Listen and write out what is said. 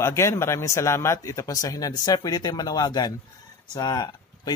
Again, maraming salamat. Ito po sa Hernandez. Sir, pwede tayong manawagan sa